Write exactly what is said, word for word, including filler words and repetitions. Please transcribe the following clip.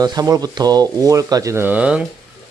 삼월부터 오월까지는.